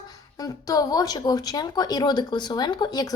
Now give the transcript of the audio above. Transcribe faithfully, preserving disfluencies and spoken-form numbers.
То Вовчик Вовченко і Рудик Лисовенко, як.